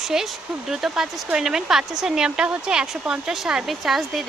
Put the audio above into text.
শেষ, খুব দ্রুত পারচেস করে নেবেন। পারচেসের নিয়মটা হচ্ছে 150 সার্ভিস চার্জ দিয়ে।